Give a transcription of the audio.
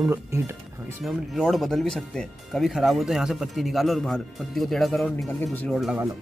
Heater, हाँ, इसमें हम रॉड बदल भी सकते हैं, कभी ख़राब हो तो यहाँ से पत्ती निकालो और बाहर पत्ती को टेढ़ा करो और निकाल के दूसरी रॉड लगा लो।